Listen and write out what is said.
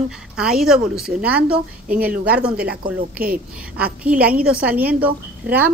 Ha ido evolucionando en el lugar donde la coloqué. Aquí le han ido saliendo ramas.